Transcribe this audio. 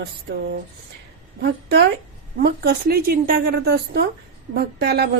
असतो. भक्त मग कसली चिंता करत असतो? भक्ताला.